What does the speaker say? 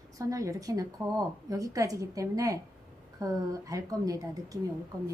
손을 이렇게 넣고 여기까지기 때문에 알 겁니다. 느낌이 올 겁니다.